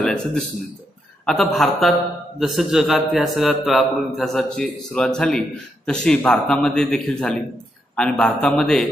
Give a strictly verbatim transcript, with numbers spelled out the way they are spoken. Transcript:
झाल्याचं दिसून येतं. आता भारतात जसं जगात या सगळ्या तळाकडून इतिहासाची सुरुवात झाली तशी भारतामध्ये देखील झाली आणि भारतामध्ये.